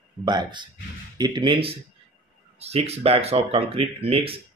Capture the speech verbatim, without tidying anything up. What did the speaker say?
bags. It means six bags of concrete mix.